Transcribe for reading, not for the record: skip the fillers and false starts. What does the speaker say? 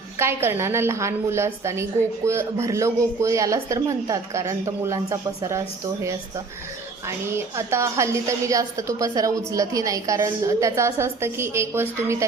काय करणार ना, लहान मुलं असताना गोकुळ भरलं गोकुळ यालाच तर म्हणतात, कारण तो मुलांचा पसारा असतो, हे असतं. आणि आता हल्ली तर मी जास्त तो पसारा उचलतही नाही, कारण त्याचं असं असतं की एक वस्तू मी त्या.